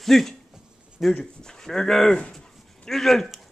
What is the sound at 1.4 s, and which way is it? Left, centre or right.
Speech, centre.